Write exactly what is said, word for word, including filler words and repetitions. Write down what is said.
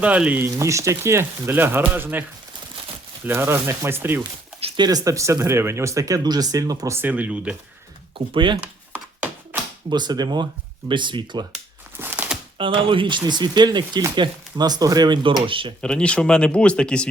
Далі ніштяки для гаражних, для гаражних майстрів. чотириста п'ятдесят гривень. Ось таке дуже сильно просили люди. Купи, бо сидимо без світла. Аналогічний світильник, тільки на сто гривень дорожче. Раніше у мене був ось такий світильник.